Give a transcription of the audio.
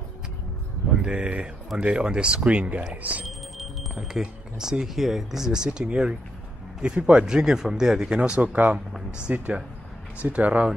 On the screen, guys. Okay, you can see here, this is a sitting area. If people are drinking from there, they can also come and sit around.